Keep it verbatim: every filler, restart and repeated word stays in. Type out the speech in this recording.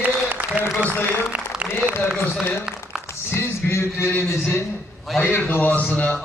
Niye Terkos'tayım? Niye Terkos'tayım? Siz büyüklerimizin hayır duasına.